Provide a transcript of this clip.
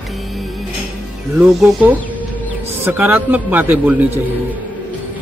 लोगों को सकारात्मक बातें बोलनी चाहिए।